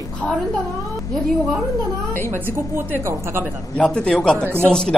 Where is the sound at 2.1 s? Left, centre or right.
Left.